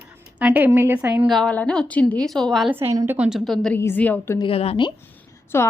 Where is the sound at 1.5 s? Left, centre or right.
Centre.